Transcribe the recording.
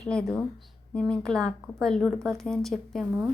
లేదు. మేము ఇంక లాక్కు పళ్ళు ఊడిపోతాయని చెప్పాము.